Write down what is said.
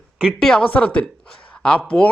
കിട്ടിയ അവസരത്തിൽ ആ